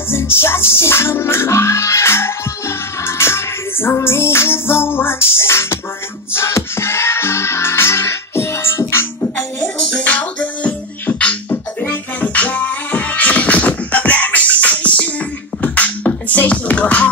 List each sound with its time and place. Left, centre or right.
0.1 s music: left
10.0 s music: left
11.4 s music: left